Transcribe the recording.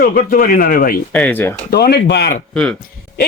করতে পারি না রে ভাই। এই যে। তো অনেকবার।